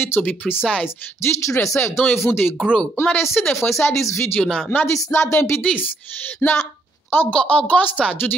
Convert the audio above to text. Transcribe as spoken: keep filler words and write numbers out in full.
To be precise, these children sef don even dey grow. Una dey see them for inside this video now. Na this na dem be this. Na Augusta Judy.